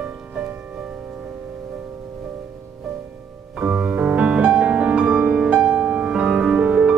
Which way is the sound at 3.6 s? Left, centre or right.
Right.